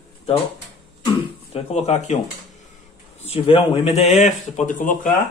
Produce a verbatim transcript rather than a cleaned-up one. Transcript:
Então, você vai colocar aqui um. Se tiver um M D F, você pode colocar.